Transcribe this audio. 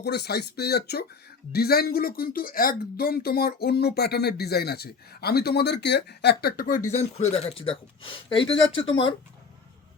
করে সাইজ পেয়ে যাচ্ছ। ডিজাইনগুলো কিন্তু একদম তোমার অন্য প্যাটার্নের ডিজাইন আছে। আমি তোমাদেরকে একটা একটা করে ডিজাইন খুলে দেখাচ্ছি। দেখো, এইটা যাচ্ছে তোমার।